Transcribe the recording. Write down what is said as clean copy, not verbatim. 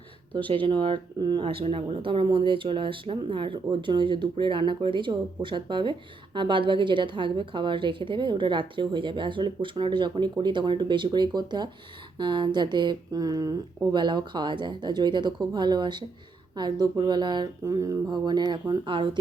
তো সেই জন্য আর আসবে না বলো। তো আমরা মন্দিরে চলে আসলাম। আর ওর জন্য ওই যে দুপুরে রান্না করে দিয়েছি, ও প্রসাদ পাবে। আর বাদ বাকি যেটা থাকবে খাবার রেখে দেবে, ওটা রাত্রেও হয়ে যাবে। আসলে পুষ্পান্নটা যখনই করি তখন একটু বেশি করেই করতে হয়, যাতে ও বেলাও খাওয়া যায়। তা জয়িতা তো খুব ভালোবাসে। আর দুপুরবেলার ভগবানের এখন আরতি।